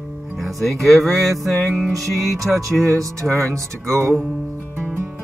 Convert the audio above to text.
And I think everything she touches turns to gold.